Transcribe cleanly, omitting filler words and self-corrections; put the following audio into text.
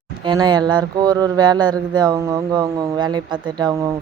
ஏன்னா எல்லாருக்கும் ஒரு ஒரு வேலை இருக்குது. அவங்கவுங்க அவங்கவுங்க வேலையை பார்த்துட்டு அவங்கவுங்க.